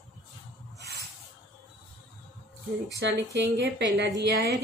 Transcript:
Rickshaw लिखेंगे। पहला दिया है।